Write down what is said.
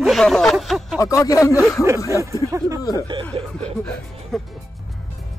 が赤ギャンがやってる。